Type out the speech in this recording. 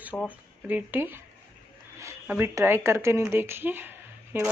Soft pretty, अभी try करके नहीं देखी। ये।